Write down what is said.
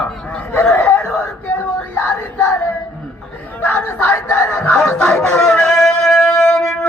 ಇದು ಹೇಳುವವರು ಕೇಳುವವರು ಯಾರಿದ್ದಾರೆ? ನಾನು ಸಾಯ್ತೇನೆ, ನಾನು ಸಾಯ್ತೇನೆ. ನಿನ್ನ.